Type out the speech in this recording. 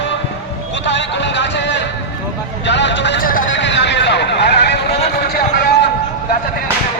কোথায় কোন গাছে যারা চড়েছে তাদেরকে নামিয়ে দাও। আর আমি অনুরোধ করছি, আপনারা গাছে থেকে।